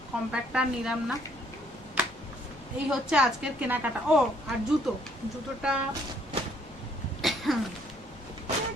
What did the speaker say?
কম্প্যাক্টটা নিলাম না। এই হচ্ছে আজকের কেনাকাটা। ও আর জুতোটা।